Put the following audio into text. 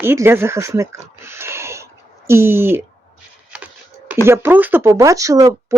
і для захисника. І я просто побачила.